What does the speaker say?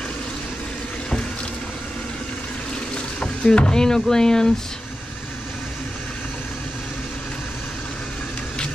Through the anal glands.